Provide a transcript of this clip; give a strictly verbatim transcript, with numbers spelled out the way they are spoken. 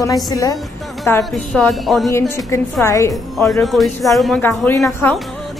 বনাইছিলে। তাৰপিছত onion chicken fry order কৰিছিলোঁ আৰু মই গাহৰি নাখাওঁ।